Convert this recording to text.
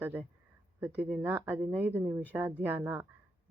ಪ್ರತಿದಿನ 15 ನಿಮಿಷ ಧ್ಯಾನ.